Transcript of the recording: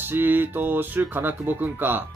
林投手、金久保くんか。